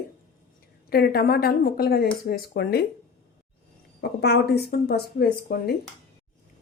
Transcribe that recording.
2 టమాటాలు ముక్కలుగా చేసి వేసుకోండి. ఒక పావు టీ స్పూన్ పసుపు వేసుకోండి.